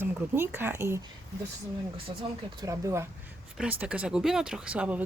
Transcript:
Grudnika i dosadzam do niego sadzonkę, która była wprost taka zagubiona, trochę słabo.